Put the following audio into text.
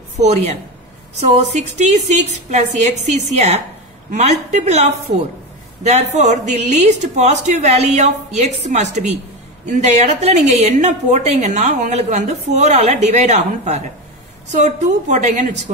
4n. So 66 plus x is a multiple of 4. Therefore, the least positive value of x must be. இந்த இடத்துல நீங்க என்ன போட்டீங்கன்னா உங்களுக்கு வந்து 4 ஆல டிவைட் ஆகும்னு பாரு. சோ 2 போட்டீங்கன்னு வச்சுக்கோங்க.